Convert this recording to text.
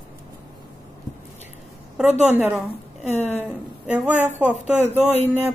Ροντόνερο. Εγώ έχω αυτό εδώ, είναι.